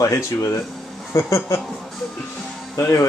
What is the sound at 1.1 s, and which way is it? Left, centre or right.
Speech, left.